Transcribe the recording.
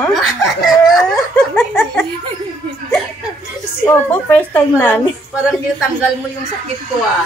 Opo, first time namin. Parang ginatanggal mo yung sakit ko ah.